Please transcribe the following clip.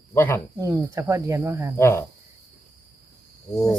ว่าหัน เฉพาะเดือนว่างหัน เออโอ้